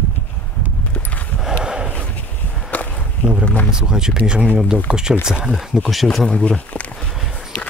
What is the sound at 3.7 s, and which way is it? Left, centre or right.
Speech, centre.